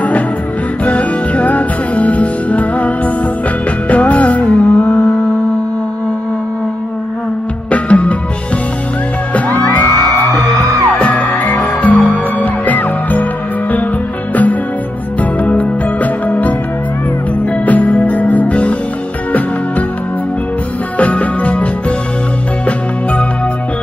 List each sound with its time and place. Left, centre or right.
0.8 s music: left
3.9 s music: left
7.7 s music: left
9.3 s music: left
11.0 s music: left
17.6 s music: left
21.0 s music: left